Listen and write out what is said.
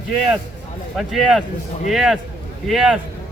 25, 25, 30, 30.